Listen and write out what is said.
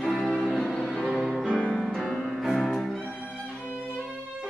(no speech)